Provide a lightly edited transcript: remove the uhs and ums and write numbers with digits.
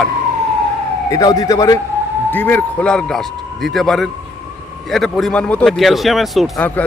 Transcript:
এটাও দিতে পারেন। ডিমের খোলার ডাস্ট দিতে পারেন, এটা পরিমাণ মতো। ক্যালসিয়ামের সোর্স।